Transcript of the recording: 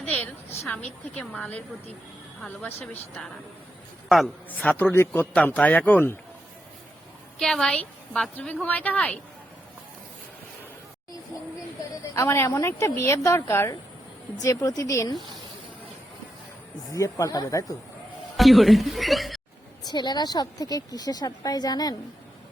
এদের স্বামীর থেকে মালের প্রতি ভালোবাসা বেশি তারা। ছাত্রলীগ করতাম, তাই এখন। কে ভাই, বাথরুমে ঘুমাইতে হয়? আমার এমন একটা বিয়ের দরকার যে প্রতিদিন জিএফ পাল্টাবে, তাই তো? ছেলেরা সব থেকে কিসে স্বাদ পায় জানেন?